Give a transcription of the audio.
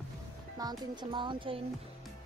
Mountain to mountain.